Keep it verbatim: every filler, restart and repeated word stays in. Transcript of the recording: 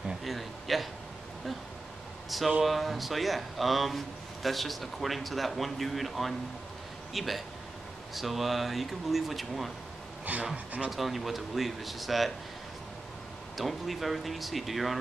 Yeah. Yeah, yeah. Yeah. So, uh, so yeah, um, that's just according to that one dude on eBay. So, uh, you can believe what you want. You know, I'm not telling you what to believe. It's just that don't believe everything you see. Do your own.